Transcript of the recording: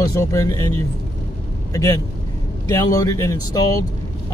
Open and you've, again, downloaded and installed.